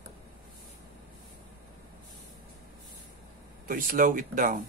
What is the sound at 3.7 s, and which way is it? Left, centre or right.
Speech, right.